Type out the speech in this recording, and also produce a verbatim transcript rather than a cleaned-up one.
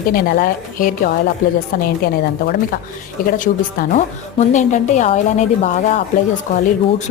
నేను ఎలా హెయిర్కి ఆయిల్ అప్లై చేస్తాను ఏంటి అనేది అంతా కూడా మీకు ఇక్కడ చూపిస్తాను. ముందు ఏంటంటే ఈ ఆయిల్ అనేది బాగా అప్లై చేసుకోవాలి. రూట్స్.